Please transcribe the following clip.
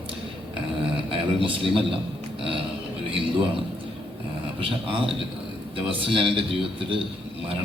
അയാളൊരു മുസ്ലിമല്ല, ഒരു ഹിന്ദുവാണ്. പക്ഷെ ആ ദിവസം ഞാൻ എന്റെ ജീവിതത്തിൽ മരണം.